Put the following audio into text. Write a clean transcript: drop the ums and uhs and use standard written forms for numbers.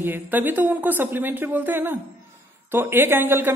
तभी तो उनको सप्लीमेंट्री बोलते हैं ना। तो एक एंगल का।